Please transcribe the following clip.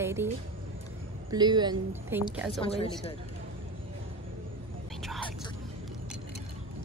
Lady. Blue and pink as always. Really good. We tried.